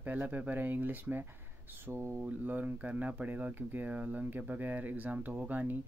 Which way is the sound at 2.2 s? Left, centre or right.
Right.